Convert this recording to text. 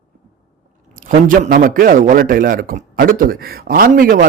கொஞ்சம் நமக்கு அது ஓலட்டைலாக இருக்கும். அடுத்தது ஆன்மீகவாதி.